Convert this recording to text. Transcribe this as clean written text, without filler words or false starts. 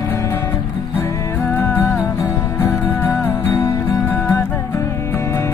मेरा मेरा मेरा नहीं।